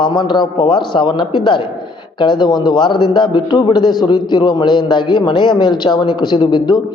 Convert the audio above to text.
ವಾಮನರಾವ್ ಪವಾರ್ ಸಾವನ್ನಪ್ಪಿದ್ದಾರೆ. ಕಳೆದ ಒಂದು ವಾರದಿಂದ ಬಿಟ್ಟು ಬಿಡದೆ ಸುರಿಯುತ್ತಿರುವ ಮಳೆಯಿಂದಾಗಿ ಮನೆಯ ಮೇಲ್ಛಾವಣಿ ಕುಸಿದು ಬಿದ್ದು.